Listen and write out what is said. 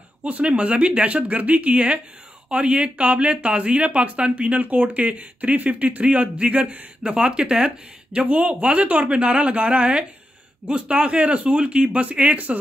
उसने मजहबी दहशतगर्दी की है और ये काबिल ताज़ीर है पाकिस्तान पीनल कोड के 353 और दीगर दफ़ात के तहत। जब वो वाज़ेह तौर पर नारा लगा रहा है गुस्ताख रसूल की बस एक सज़ा।